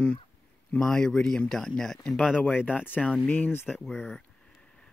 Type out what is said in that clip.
myiridium.net. And by the way, that sound means that we're